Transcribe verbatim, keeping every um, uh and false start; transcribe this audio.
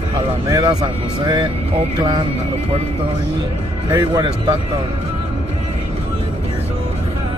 Alameda, San José, Oakland, aeropuerto y Hayward Stockton.